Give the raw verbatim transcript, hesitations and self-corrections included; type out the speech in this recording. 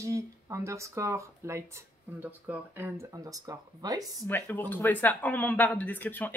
Underscore light underscore and underscore voice. Ouais, vous retrouvez ça en barre de description.